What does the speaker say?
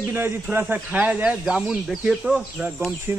विनय जी थोड़ा सा खाया जाए जामुन, देखिए तो थोड़ा गमछी।